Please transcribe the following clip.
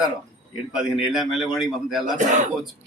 ఏంటి 15 ఏళ్ళు ఎమ్మెల్యే కూడా ఈ మొత్తం తెల్లని అనుకోవచ్చు.